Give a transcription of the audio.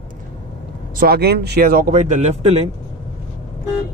So again she has occupied the left lane.